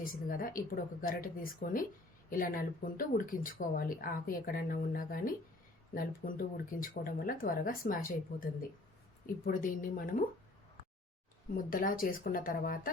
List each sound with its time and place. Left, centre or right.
0.0 s speech: left
11.5 s speech: left